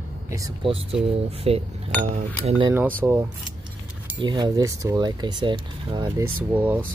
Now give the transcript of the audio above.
It's supposed to fit. And then also you have this tool, like I said, this will also